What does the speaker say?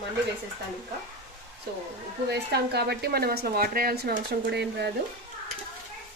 అన్నీ వేసేస్తాను ఇంకా. సో ఉప్పు వేస్తాం కాబట్టి మనం అసలు వాటర్ వేయాల్సిన అవసరం కూడా ఏం రాదు.